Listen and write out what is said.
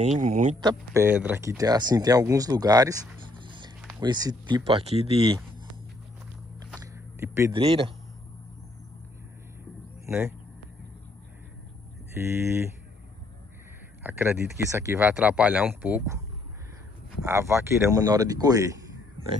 Tem muita pedra aqui, tem alguns lugares com esse tipo aqui de pedreira, né? E acredito que isso aqui vai atrapalhar um pouco a vaqueirama na hora de correr, né?